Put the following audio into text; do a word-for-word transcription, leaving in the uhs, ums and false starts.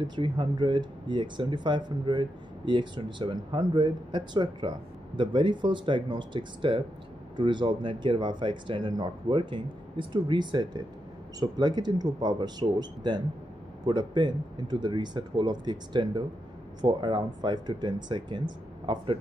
three hundred, E X seventy-five hundred, E X twenty-seven hundred, et cetera. The very first diagnostic step to resolve Netgear Wi-Fi extender not working is to reset it. So plug it into a power source, then put a pin into the reset hole of the extender for around five to ten seconds. After